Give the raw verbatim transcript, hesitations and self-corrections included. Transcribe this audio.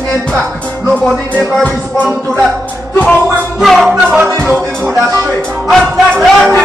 Head back. Nobody never respond to that. To how him broke, nobody know him would astray. Under thirty.